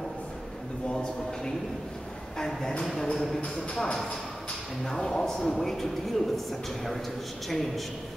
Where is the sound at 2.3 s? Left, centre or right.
Centre.